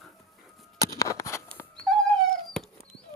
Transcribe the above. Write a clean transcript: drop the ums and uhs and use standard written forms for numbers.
(no speech)